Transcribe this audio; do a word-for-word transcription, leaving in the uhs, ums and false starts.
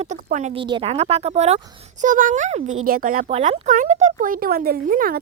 போன வீடியோ தாங்க பார்க்க போகிறோம். ஸோ வாங்க வீடியோக்குள்ளே போகலாம். கோயம்புத்தூர் போயிட்டு வந்ததுலேருந்து நாங்கள்.